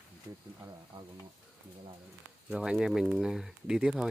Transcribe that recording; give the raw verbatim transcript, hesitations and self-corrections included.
Rồi anh em mình đi tiếp thôi.